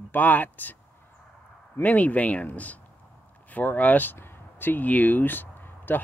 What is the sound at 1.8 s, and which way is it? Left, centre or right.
Speech, left.